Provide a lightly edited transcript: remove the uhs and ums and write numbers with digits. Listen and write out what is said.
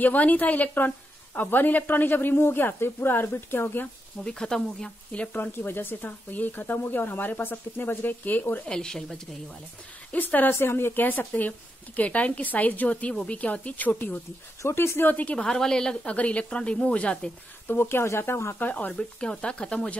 ये वन ही था इलेक्ट्रॉन, अब वन इलेक्ट्रॉन ही जब रिमूव हो गया तो ये पूरा ऑर्बिट क्या हो गया, वो भी खत्म हो गया, इलेक्ट्रॉन की वजह से था तो ये खत्म हो गया। और हमारे पास अब कितने बच गए, के और एल शेल बच गए ये वाले। इस तरह से हम ये कह सकते हैं कि केटायन की साइज जो होती है वो भी क्या होती है, छोटी होती है। छोटी इसलिए होती है कि बाहर वाले अगर इलेक्ट्रॉन रिमूव हो जाते तो वो क्या हो जाता है, वहां का ऑर्बिट क्या होता है, खत्म हो जाता।